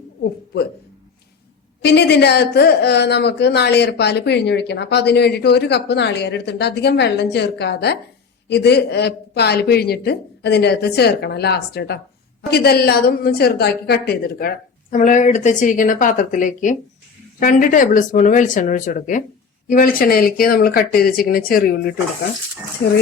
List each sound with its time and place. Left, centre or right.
1.8 s a woman's voice: left